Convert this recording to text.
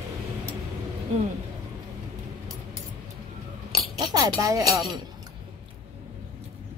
ก็ใส่ใบ